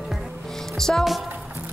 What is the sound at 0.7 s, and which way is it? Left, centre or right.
Speech, centre.